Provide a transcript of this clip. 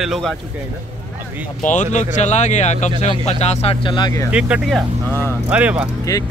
लोग आ चुके हैं इधर। अभी बहुत लोग चला गया, कम से कम 50-60 चला गया। केक कट गया? हाँ। अरे वाह। केक।